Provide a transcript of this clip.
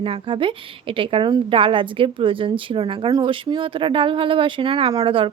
না খাবে, এটাই। কারণ ডাল আজকের প্রয়োজন ছিল না, কারণ অশ্মিও অতটা ডাল ভালোবাসে না, আর আমারও দরকার।